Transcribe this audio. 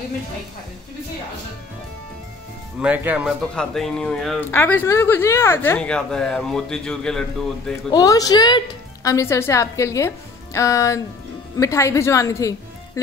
मिठाई खा रहे। मैं तो खाता ही नहीं हूँ यार। आप इसमें से कुछ नहीं खाते? नहीं खाता यार, मोतीचूर के लड्डू होते हैं कुछ। ओ शिट, अमृतसर से आपके लिए मिठाई भिजवानी थी।